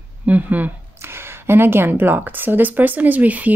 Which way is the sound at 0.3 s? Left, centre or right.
Right.